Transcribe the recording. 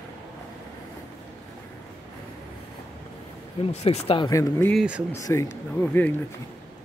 Eu não sei se está havendo missa, não sei. Eu vou ver ainda aqui.